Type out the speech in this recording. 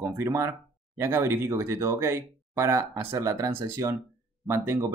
Confirmar. Y acá verifico que esté todo ok. Para hacer la transacción mantengo